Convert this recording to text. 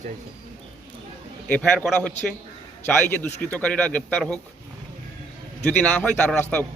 FIR করা হচ্ছে, চাই যে দুষ্কৃতকারীরা গ্রেপ্তার হোক, যদি না হয় তার রাস্তা।